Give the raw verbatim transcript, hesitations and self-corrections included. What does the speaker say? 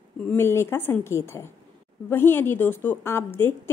मिलने का संकेत है। वहीं यदि दोस्तों आप देखते